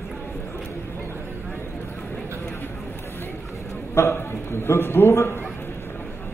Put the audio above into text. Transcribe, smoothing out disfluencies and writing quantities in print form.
Voilà, donc box boom.